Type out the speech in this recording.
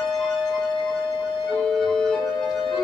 (no speech)